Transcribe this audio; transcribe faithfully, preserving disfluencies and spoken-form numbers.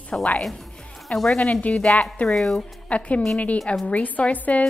To life. And we're gonna do that through a community of resources.